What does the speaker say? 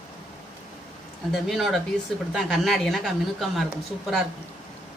அந்த மீனோட பீஸ் இப்படி தான் கண்ணாடி எனக்கா மினுக்கமாக இருக்கும், சூப்பராக இருக்கும்.